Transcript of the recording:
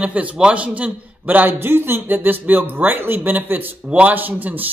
Benefits Washington, but I do think that this bill greatly benefits Washington.